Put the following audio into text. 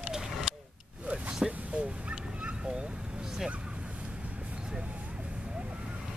Hold. Good. Sit. Hold. Hold. Sit. Sit.